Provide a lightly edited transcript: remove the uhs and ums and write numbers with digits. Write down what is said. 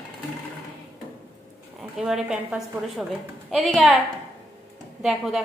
একেবারে প্যাম্পাস পরে শোবে। এদিকে আয়, দেখো দেখো।